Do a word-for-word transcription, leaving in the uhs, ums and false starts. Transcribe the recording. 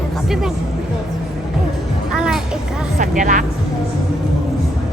ครับที่เป็น อะไรเอก สัญลักษณ์